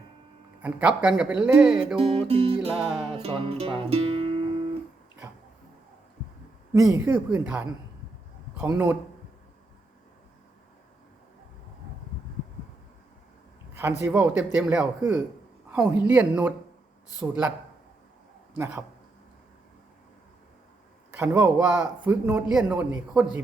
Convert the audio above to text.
อันกลับกันก็เป็นเลโดทีลาซอนฟามี ครับ นี่คือพื้นฐาน ของโน้ต คันสิเว้าเต็มๆแล้วคือเฮาเรียนโน้ตสูตรลัด นะครับ คันเว้าว่าฝึกโน้ตเรียนโน้ตนี่คนสิ